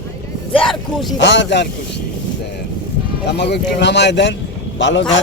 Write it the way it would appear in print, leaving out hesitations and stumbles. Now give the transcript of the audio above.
যার খুশি। হ্যাঁ, যার খুশি দেন। আমাকে একটু নামায় দেন, ভালো।